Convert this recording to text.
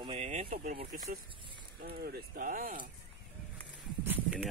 Momento, pero ¿por qué esto está? Tiene.